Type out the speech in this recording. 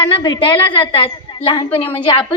भेटायला जातात लहानपणी, म्हणजे आपण.